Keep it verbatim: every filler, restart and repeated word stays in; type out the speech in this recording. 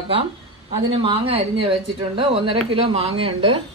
അതിന് മാങ്ങ അരിഞ്ഞ് വെച്ചിട്ടുണ്ട്. ഒന്നര കിലോ മാങ്ങയുണ്ട്.